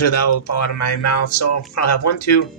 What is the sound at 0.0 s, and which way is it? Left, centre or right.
Speech, left.